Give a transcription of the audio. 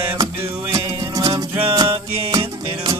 Am I doing when I'm drunk in the middle?